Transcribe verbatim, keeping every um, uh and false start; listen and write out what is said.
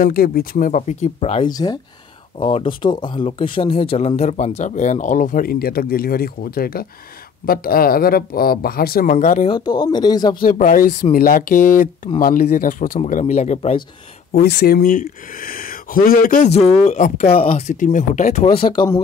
के बीच में पपी की प्राइस है। और दोस्तों लोकेशन है Jalandhar Punjab and all over India तक डिलीवरी हो जाएगा। बट अगर आप बाहर से मंगा रहे हो तो मेरे हिसाब से प्राइस मिला के, मान लीजिए ट्रांसपोर्टेशन वगैरह मिला के प्राइस वही सेम ही हो जाएगा जो आपका सिटी में होता है, थोड़ा सा कम होगा।